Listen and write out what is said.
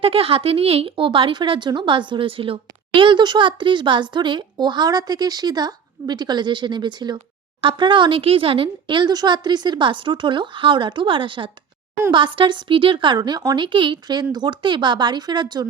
ব্যাগটাকে হাতে নিয়েই ও বাড়ি ফেরার জন্য বাস ধরেছিল। L238 বাস ধরে ও হাওড়া থেকে সিধা বিটি কলেজে এসে নেমেছিল। আপনারা অনেকেই জানেন L238-এর বাস রুট হলো হাওড়া টু বারাসাত। এবং বাসটার স্পিডের কারণে অনেকেই ট্রেন ধরতে বা বাড়ি ফেরার জন্য।